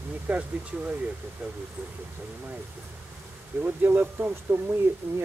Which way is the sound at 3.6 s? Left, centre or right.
Right.